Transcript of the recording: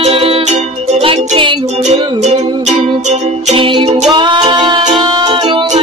Like a kangaroo? Can you waddle?